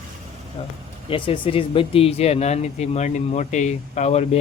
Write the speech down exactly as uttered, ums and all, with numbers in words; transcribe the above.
Accessories બધી છે, નાનીથી માંડીને મોટી, પાવર.